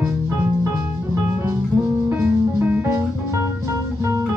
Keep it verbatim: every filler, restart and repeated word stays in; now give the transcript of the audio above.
(no speech)